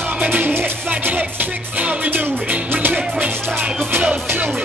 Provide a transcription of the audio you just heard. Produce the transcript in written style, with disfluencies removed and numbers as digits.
Harmony hits like take six, how we do it. With liquid style, the flow fluid.